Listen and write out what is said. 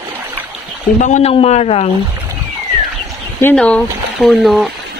Ang bango ng marang. Yan oh, puno.